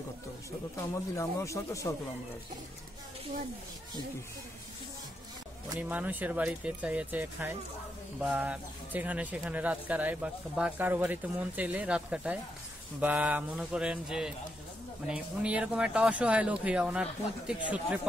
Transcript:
করতে হবে। সরকার তো আমাদের, আমরা সরকার, সরকার আমরা। উনি মানুষের বাড়িতে চাইয়ে চেয়ে খায় বা যেখানে সেখানে রাত কাটায় বা কারো বাড়িতে মন চাইলে রাত কাটায়, বা মনে করেন যে মানে উনি এরকম একটা অসহায় লোক হইয়া ওনার প্রত্যেক সূত্রে।